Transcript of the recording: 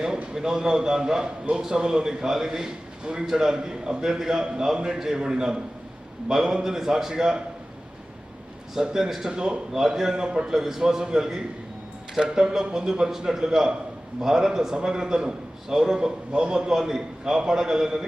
నేను వినోద్రావు తాండ్రా లోక్సభలోని ఖాళీని పూరించడానికి అభ్యర్థిగా నామినేట్ చేయబడినాను. భగవంతుని సాక్షిగా సత్యనిష్టతో రాజ్యాంగం పట్ల విశ్వాసం కలిగి చట్టంలో పొందుపరిచినట్లుగా భారత సమగ్రతను, సార్వభౌమత్వాన్ని కాపాడగలనని.